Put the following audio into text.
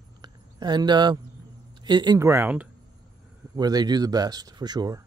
And in ground, where they do the best, for sure.